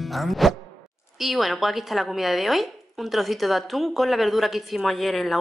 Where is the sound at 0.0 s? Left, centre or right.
Centre.